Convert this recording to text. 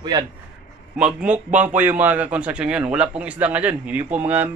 Po yan. Magmukbang po yung mga construction ngayon. Wala pong isda nga dyan. Hindi po mga